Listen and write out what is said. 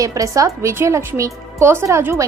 Prasad, Vijayalakshmi, Kosaraju.